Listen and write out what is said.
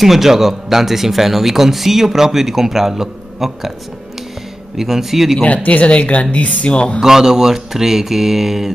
Gioco Dante's Inferno, vi consiglio proprio di comprarlo. Oh cazzo. Vi consiglio di comprarlo. In attesa del grandissimo God of War 3 che